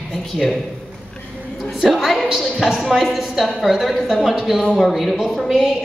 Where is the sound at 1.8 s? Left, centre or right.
Centre.